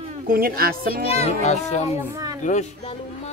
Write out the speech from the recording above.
Kunyit asem. Kunyit asem. Terus?